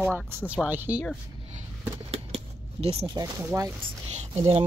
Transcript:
Clorox is right here. Disinfectant wipes. And then I'm